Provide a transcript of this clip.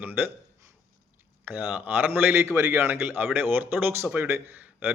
ആറന്മുളയിലേക്ക് വരികയാണെങ്കിൽ അവിടെ ഓർത്തഡോക്സ് സഭയുടെ